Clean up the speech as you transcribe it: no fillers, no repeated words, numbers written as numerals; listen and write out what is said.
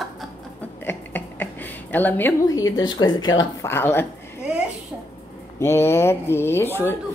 Ela mesmo ri das coisas que ela fala. Deixa. É, deixa. Quando